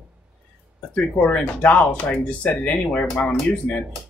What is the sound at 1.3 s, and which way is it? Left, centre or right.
Speech, left.